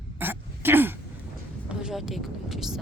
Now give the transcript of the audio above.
Qub zog ces kuv tsis xav.